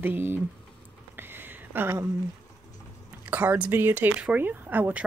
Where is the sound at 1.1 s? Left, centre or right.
Right.